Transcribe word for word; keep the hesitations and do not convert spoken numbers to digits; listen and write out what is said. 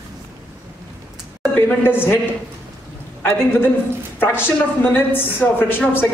The payment is hit, I think within fraction of minutes or fraction of seconds.